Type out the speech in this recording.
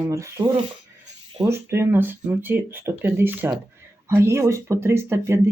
Номер 40 коштує у нас, ну, ці 150. А є ось по 350.